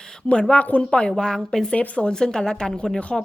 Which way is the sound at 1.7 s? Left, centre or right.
Left.